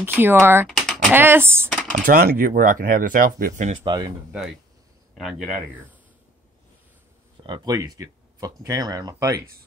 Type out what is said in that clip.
Q, R, S. I'm trying to get where I can have this alphabet finished by the end of the day, and I can get out of here. So please get the fucking camera out of my face.